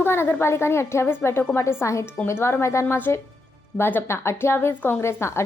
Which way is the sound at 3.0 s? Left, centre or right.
Left.